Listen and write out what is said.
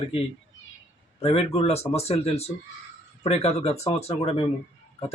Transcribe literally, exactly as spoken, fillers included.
గారికి ప్రైవేట్ గుడుల సమస్యలు తెలుసు. ఇప్పుడే కాదు, గత సంవత్సరం కూడా మేము గత.